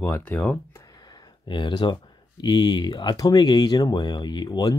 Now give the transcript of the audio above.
것 같아요. 예, 그래서 이 atomic age는 뭐예요? 이 원.